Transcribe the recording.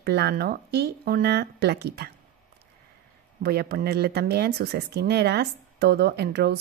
Plano y una plaquita. Voy a ponerle también sus esquineras, todo en rose.